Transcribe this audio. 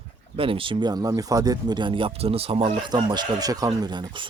Benim için bir anlam ifade etmiyor yani, yaptığınız hamallıktan başka bir şey kalmıyor yani. Kusura.